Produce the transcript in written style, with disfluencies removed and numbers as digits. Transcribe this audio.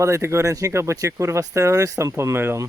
Podaj tego ręcznika, bo cię kurwa z terrorystą pomylą.